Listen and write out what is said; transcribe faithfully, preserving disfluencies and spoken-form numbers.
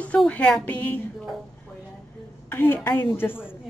So happy. I, I'm just.